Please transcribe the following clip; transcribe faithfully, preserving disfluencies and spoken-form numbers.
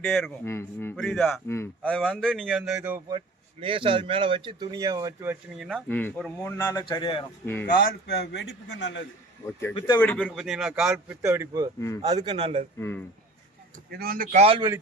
இருக்கும். ம் ம். புரியுதா? ம். அது வந்து நீங்க அந்த இதை போட்டு லேசா அது மேல வச்சு துணியை வச்சு வச்சுனீங்கன்னா ம். ஒரு மூணு நாள்ல சரியாயிரும். ம். கால் ப- வெடிப்புக்கும் நல்லது. ஓகே. பித்த வெடிப்பு இருக்கு பாத்தீங்களா, கால் பித்த வெடிப்பு, ம். அதுக்கும் நல்லது. ம். இது வந்து கால் வலி.